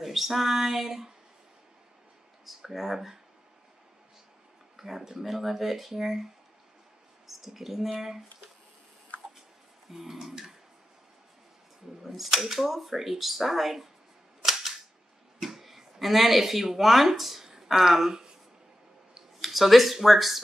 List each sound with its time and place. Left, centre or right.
0.0 s speech: centre
2.4 s speech: centre
4.7 s speech: centre
7.2 s speech: centre
9.8 s speech: centre
12.0 s speech: centre
15.3 s speech: centre
17.5 s a sound: centre
19.4 s speech: centre